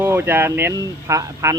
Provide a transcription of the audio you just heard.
จะเน้นพัน